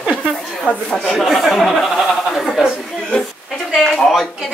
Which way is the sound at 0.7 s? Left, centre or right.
Centre.